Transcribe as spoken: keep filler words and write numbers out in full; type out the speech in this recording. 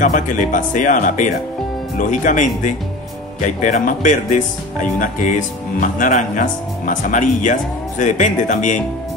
Capa que le pasea a la pera. Lógicamente que hay peras más verdes, hay una que es más naranjas, más amarillas, entonces depende también.